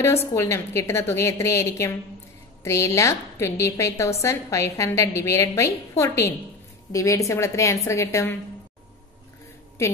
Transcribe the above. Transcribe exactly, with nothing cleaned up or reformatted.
ഓരോ സ്കൂളിനും കിട്ടുന്ന തുക എത്രയായിരിക്കും? Three lakh twenty five thousand five hundred divided by fourteen. Divide ചെയ്യുമ്പോൾ എത്ര ആൻസർ കിട്ടും?